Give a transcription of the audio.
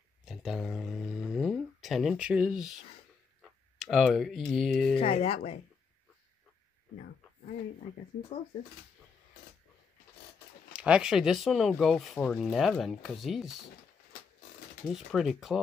Dun, dun, 10 inches. Oh, yeah. Try that way. No. All right, I guess I'm closest. Actually, this one will go for Nevin, because he's pretty close.